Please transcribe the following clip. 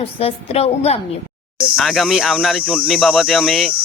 શસ્ત્ર ઉગામ્યું. આગામી આવનારી ચૂંટણી બાબતે અમે